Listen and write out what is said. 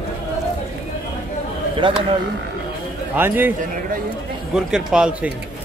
केड़ा चैनल जी? हाँ जी, चैनल केड़ा जी? गुरकिरपाल सिंह।